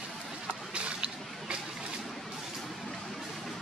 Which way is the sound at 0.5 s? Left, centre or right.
Right.